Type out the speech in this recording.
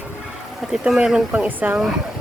At ito mayroon pang isang